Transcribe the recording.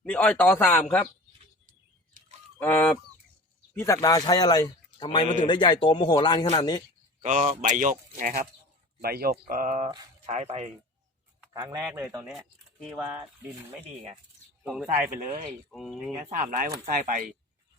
นี่อ้อยตอสามครับ พี่ศักดาใช้อะไรทำไมมันถึงได้ใหญ่โตมโหฬารขนาดนี้ ก็ใบยกไงครับ ใบยกก็ใช้ไป ครั้งแรกเลยตอนเนี้ย ที่ว่าดินไม่ดีไงผมใส่ไปเลยอย่างเงี้ย3 ไร่ผมใส่ไป